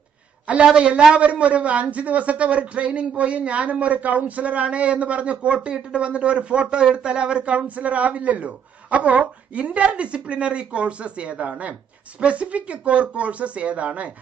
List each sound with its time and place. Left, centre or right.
0.7 s a man's voice: right